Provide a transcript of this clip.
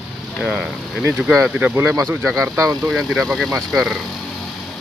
Ya, ini juga tidak boleh masuk Jakarta untuk yang tidak pakai masker.